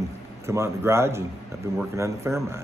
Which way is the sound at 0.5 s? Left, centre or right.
Centre.